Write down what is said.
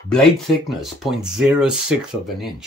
Blade thickness 0.06 of an inch.